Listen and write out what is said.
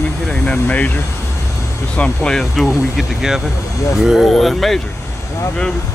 It ain't nothing major. Just some players do when we get together. Yes, yeah. Nothing major. You feel me?